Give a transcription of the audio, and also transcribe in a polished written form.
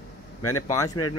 मैंने 5 मिनट में।